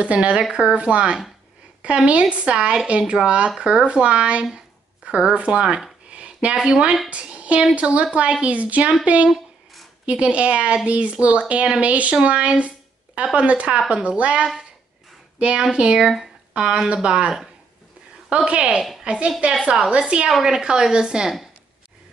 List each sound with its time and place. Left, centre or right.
0.0 s speech: right
4.6 s a sound: centre
6.7 s a woman's voice: centre
20.2 s a woman's voice: centre